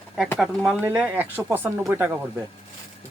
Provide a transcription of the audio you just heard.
এক কার্টুন মাল নিলে 195 টাকা পড়বে।